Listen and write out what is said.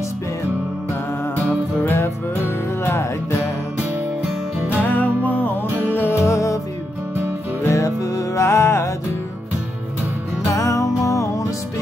Spend my forever like that. And I wanna love you forever, I do. And I wanna spend.